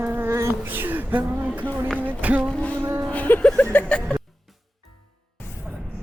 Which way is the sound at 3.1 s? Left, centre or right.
Left.